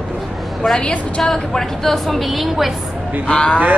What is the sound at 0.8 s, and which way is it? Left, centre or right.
A man's voice, centre.